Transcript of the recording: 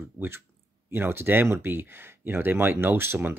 which, you know, to them would be, you know, they might know someone.